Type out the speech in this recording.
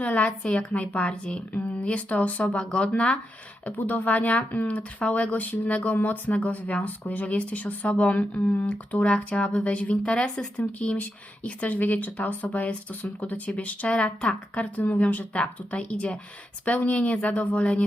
Relacje jak najbardziej. Jest to osoba godna budowania trwałego, silnego, mocnego związku. Jeżeli jesteś osobą, która chciałaby wejść w interesy z tym kimś i chcesz wiedzieć, czy ta osoba jest w stosunku do Ciebie szczera, tak, karty mówią, że tak. Tutaj idzie spełnienie, zadowolenie.